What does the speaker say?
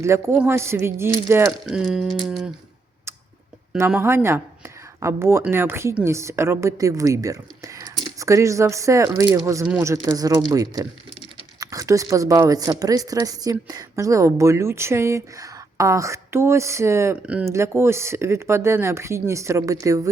Для когось відійде намагання або необхідність робити вибір. Скоріш за все, ви його зможете зробити. Хтось позбавиться пристрасті, можливо, болючої, а для когось відпаде необхідність робити